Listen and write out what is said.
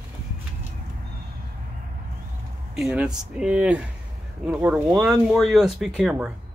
And it's, I'm gonna order one more USB camera.